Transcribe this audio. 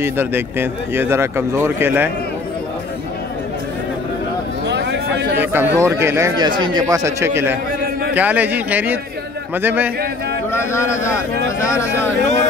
इधर देखते हैं, ये ज़रा कमज़ोर केला है, ये कमज़ोर केला है। यासीन के पास अच्छे केले हैं। क्या हाल है जी, खैरियत, मज़े में?